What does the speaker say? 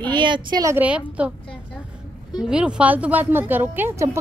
ये अच्छे लग रहे हैं अब तो। वीरू, फालतू बात मत करो, क्या चंपक।